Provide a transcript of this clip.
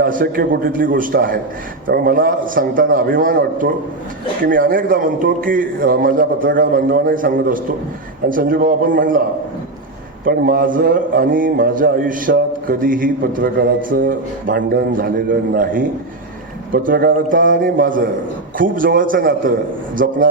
अशक्य कोटीतली गोष्ट आहे. त्यामुळे मला सांगताना अभिमान वाटतो की मी अनेकदा म्हणतो की माझ्या पत्रकार बांधवांनाही सांगत असतो आणि संजू बाबा पण म्हणला, पण माझं आणि माझ्या आयुष्यात कधीही पत्रकाराचं भांडण झालेलं नाही. पत्रकारिता आणि माझं खूप जवळचं नातं जपणार.